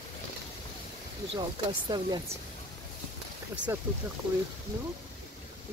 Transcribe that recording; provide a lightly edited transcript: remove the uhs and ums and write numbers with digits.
Жалко оставлять красоту такую. Ну,